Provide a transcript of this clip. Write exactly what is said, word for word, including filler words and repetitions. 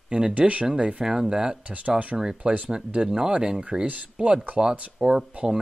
In addition, they found that testosterone replacement did not increase blood clots or pulmonary